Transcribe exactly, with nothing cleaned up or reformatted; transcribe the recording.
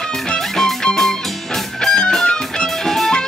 (no speech)